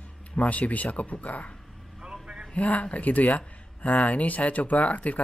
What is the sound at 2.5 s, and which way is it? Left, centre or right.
Speech, left.